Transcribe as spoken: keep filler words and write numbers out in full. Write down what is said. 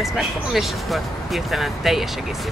Ezt megfogom, és akkor hirtelen teljes egészében.